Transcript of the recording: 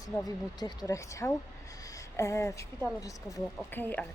Synowi buty, które chciał. W szpitalu wszystko było ok, ale